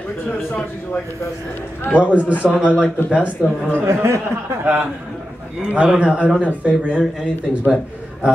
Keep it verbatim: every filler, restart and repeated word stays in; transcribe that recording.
Which of those songs did you like the best? What was the song I liked the best of? Uh, I don't have I don't have favorite anything, but. Uh,